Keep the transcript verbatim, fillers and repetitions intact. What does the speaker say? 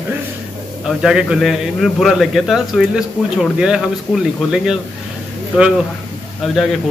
अब जाके खुले हैं। इन्होंने बुरा लग गया था, सोहेल ने स्कूल छोड़ दिया है, हम स्कूल नहीं खोलेंगे अब। तो अब जाके खोल।